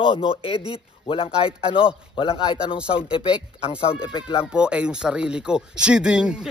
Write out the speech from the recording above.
No edit, walang kahit ano, walang kahit anong sound effect. Ang sound effect lang po ay yung sarili ko. Shiding!